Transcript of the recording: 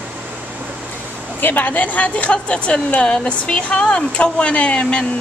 Okay، بعدين هذه خلطة الصفيحة مكونة من.